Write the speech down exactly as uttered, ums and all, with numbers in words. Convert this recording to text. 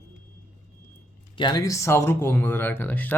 Yani bir savruk olmaları arkadaşlar.